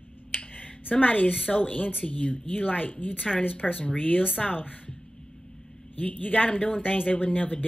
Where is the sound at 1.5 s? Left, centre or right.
Left.